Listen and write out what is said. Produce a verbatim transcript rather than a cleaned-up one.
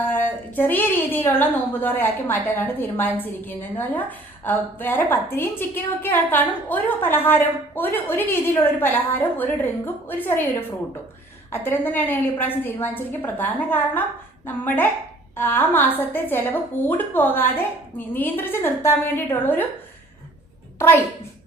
ചെറിയ രീതിയിലുള്ള നോമ്പുതുറയാക്കി മാറ്റാനാണ് തീരുമാനിച്ചിരിക്കുന്നത്. എന്ന് പറഞ്ഞാൽ വേറെ പത്തിരിയും ചിക്കനും ഒക്കെ കാണും, ഒരു പലഹാരം, ഒരു ഒരു രീതിയിലുള്ളൊരു പലഹാരം, ഒരു ഡ്രിങ്കും ഒരു ചെറിയൊരു ഫ്രൂട്ടും, അത്രയും തന്നെയാണ് ഞങ്ങൾ ഈ പ്രാവശ്യം തീരുമാനിച്ചിരിക്കുന്നത്. പ്രധാന കാരണം നമ്മുടെ ആ മാസത്തെ ചെലവ് കൂടി പോകാതെ നിയന്ത്രിച്ച് നിർത്താൻ വേണ്ടിയിട്ടുള്ളൊരു ട്രൈ.